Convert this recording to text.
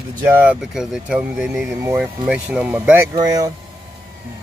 The job because they told me they needed more information on my background.